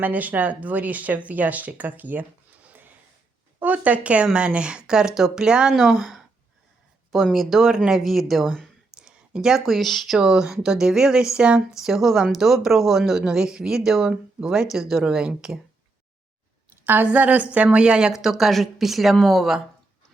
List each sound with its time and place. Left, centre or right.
0.0 s speech: right
2.6 s snort: right
3.6 s speech: right; by 6.2 s centre
7.3 s speech: centre
9.0 s speech: centre
16.8 s a woman's voice: right; by 19.5 s centre